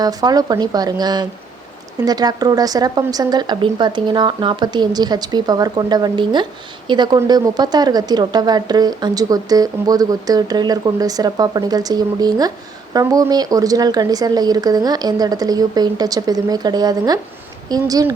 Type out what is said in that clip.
Follow பண்ணி பாருங்கள். இந்த டிராக்டரோட சிறப்பம்சங்கள் அப்படின்னு பார்த்தீங்கன்னா 45 HP power கொண்ட வண்டிங்க. இதை கொண்டு 36 கத்தி ரொட்டவேட்ரு, 5 கொத்து, 9 கொத்து ட்ரெய்லர் கொண்டு சிறப்பாக பணிகள் செய்ய முடியுங்க. ரொம்பவுமே ஒரிஜினல் கண்டிஷனில் இருக்குதுங்க. எந்த இடத்துலையும் பெயிண்ட் டச்சப் எதுவுமே கிடையாதுங்க. இன்ஜின்.